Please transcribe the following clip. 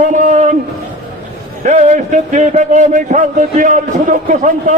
রহমান, দেশ নেত্রী বেগম খালেদা জিয়ার সুযোগ্য সন্তান।